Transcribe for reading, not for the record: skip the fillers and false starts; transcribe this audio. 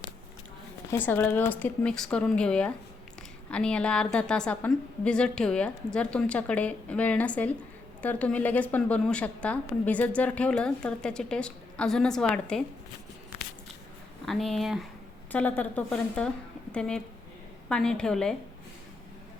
हे सगळं व्यवस्थित मिक्स करून घेऊया आणि याला अर्धा तास आपण भिजत ठेवूया. जर तुमच्याकडे वेळ नसेल तर तुम्ही लगेच पण बनवू शकता, पण भिजत जर ठेवलं तर त्याची टेस्ट अजूनच वाढते. आणि चला तर तोपर्यंत इथे मी पाणी ठेवलं आहे.